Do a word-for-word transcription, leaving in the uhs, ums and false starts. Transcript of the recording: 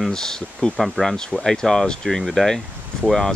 The pool pump runs for eight hours during the day, four hours.